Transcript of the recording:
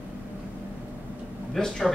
This